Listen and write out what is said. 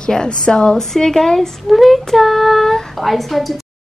Here. So see you guys later. I just want to